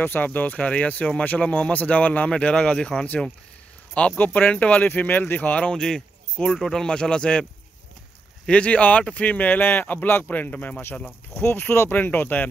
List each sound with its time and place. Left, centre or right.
0.0 s speech: left; by 2.9 s centre
4.2 s speech: left
4.5 s speech: left
5.8 s speech: centre
8.5 s speech: left
11.3 s speech: left